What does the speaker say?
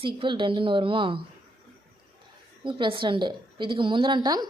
Equal ரெண்டுன்னு வருமா? Plus ரெண்டு. இதுக்கு முந்தின டேர்ம்.